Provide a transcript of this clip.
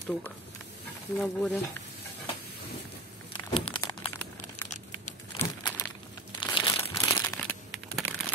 Штук в наборе.